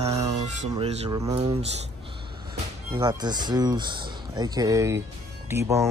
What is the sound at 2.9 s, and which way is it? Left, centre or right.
Speech, centre.